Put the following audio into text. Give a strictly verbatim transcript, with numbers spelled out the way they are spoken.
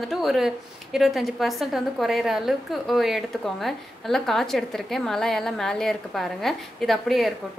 வந்துட்டு ஒரு இருபத்தஞ்சி பர்சன்ட் வந்து குறையிற அளவுக்கு எடுத்துக்கோங்க. நல்லா காய்ச்சி எடுத்திருக்கேன். மலையெல்லாம் மேலேயே இருக்குது பாருங்கள். இது அப்படியே இருக்கட்டும்.